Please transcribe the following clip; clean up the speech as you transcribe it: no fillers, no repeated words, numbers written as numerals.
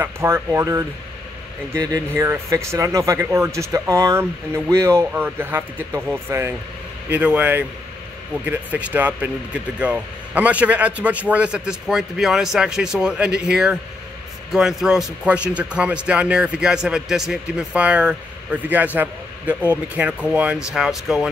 That part ordered and get it in here and fix it. I don't know if I can order just the arm and the wheel or to have to get the whole thing. Either way, we'll get it fixed up and we'll be good to go. I'm not sure if I add too much more of this at this point, to be honest, actually, so we'll end it here. Go ahead and throw some questions or comments down there if you guys have a Desiccant Dehumidifier, or if you guys have the old mechanical ones, how it's going.